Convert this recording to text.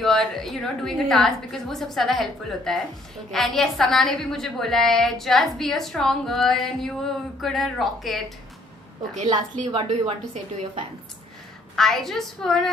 You're doing a task, because वो सबसे ज़्यादा helpful होता है. And yes, सना ने भी मुझे बोला है, just be a strong girl and you gonna rock it. Okay, lastly, what do you want to say to your fans? I just want